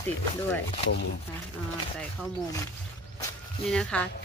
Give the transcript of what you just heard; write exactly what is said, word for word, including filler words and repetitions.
ติดด้วย เข้ามุม นะคะอ่าใส่เข้ามุม นี่นะคะ